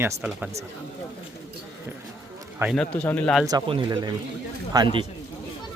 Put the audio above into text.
असताला फणसा. हायनात तो शावणी लाल चाकून नेलेलं आहे मी फांदी.